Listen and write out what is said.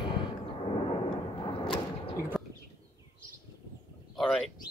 All right.